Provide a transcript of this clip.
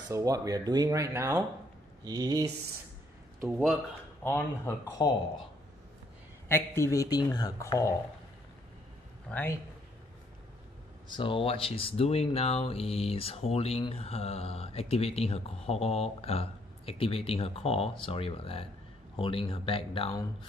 So what we are doing right now is to work on her core, activating her core, right? So what she's doing now is activating her core, sorry about that, holding her back down.